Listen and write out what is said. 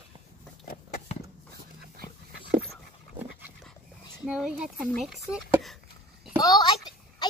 Now we have to mix it. Oh, I.